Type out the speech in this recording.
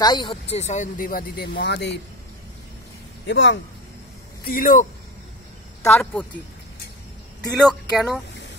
তাই হচ্ছে স্বয়ং দেবাদিদেব মহাদেব। এবং তিলক তার প্রতীক। তিলক কেন?